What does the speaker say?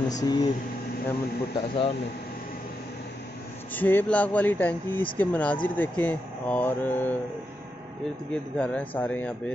नसीर अहमद भुट्टा साहब ने। 6 ब्लॉक वाली टैंकी, इसके मनाजिर देखें और इर्द गिर्द घर हैं सारे यहाँ पे।